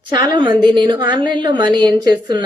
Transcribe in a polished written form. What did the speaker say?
చాలా మంది నేను ఆన్లైన్ లో మనీ ఎర్న్ చేస్తున్నా.